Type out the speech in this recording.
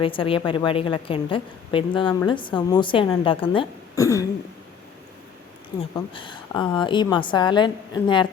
ചെറിയ പരിപാടികളൊക്കെ ഉണ്ട്. അപ്പോൾ ഇന്ന് നമ്മൾ സമൂസയാണ് ഉണ്ടാക്കുന്നത്. അപ്പം ഈ മസാല നേരത്തെ.